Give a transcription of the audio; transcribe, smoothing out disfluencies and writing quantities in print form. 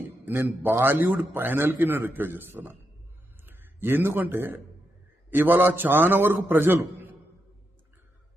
నేను బాలీవుడ్ ప్యానల్కి నేను రిక్వెస్ట్ చేస్తున్నా. ఎందుకంటే ఇవాళ చాలా వరకు ప్రజలు.